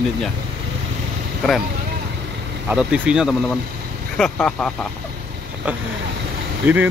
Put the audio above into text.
Unitnya keren. Ada TV-nya teman-teman. Ini.